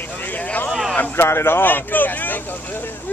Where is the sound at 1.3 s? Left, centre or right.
Left.